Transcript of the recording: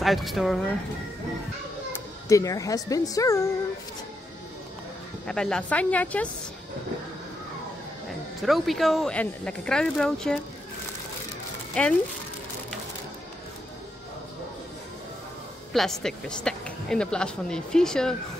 Uitgestorven. Dinner has been served. We hebben lasagnetjes. En tropico en lekker kruidenbroodje. En plastic bestek in de plaats van die vieze,